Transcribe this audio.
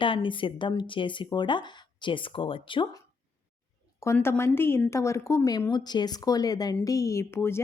సిద్ధం చేసి కూడా చేసుకోవచ్చు. కొంతమంది ఇంతవరకు మేము చేసుకోలేదండి ఈ పూజ.